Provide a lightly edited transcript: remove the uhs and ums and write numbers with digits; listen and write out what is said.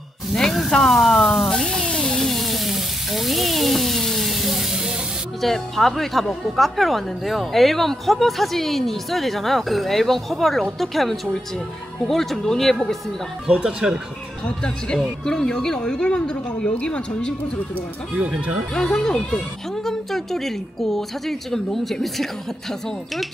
냉상. 오이. 이제 밥을 다 먹고 카페로 왔는데요. 앨범 커버 사진이 있어야 되잖아요. 그 앨범 커버를 어떻게 하면 좋을지 그거를 좀 논의해 보겠습니다. 더 짜쳐야 될 것 같아. 더 짜치게? 어. 그럼 여기는 얼굴만 들어가고 여기만 전신 컷으로 들어갈까? 이거 괜찮아? 난 상관없어. 황금 쫄쫄이를 입고 사진 찍으면 너무 재밌을 것 같아서.